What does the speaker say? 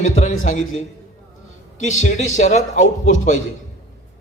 मित्रांनी सांगितले की शिर्डी शहरात आउटपोस्ट पाहिजे.